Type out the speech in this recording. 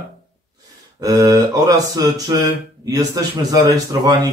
Oraz czy jesteśmy zarejestrowani.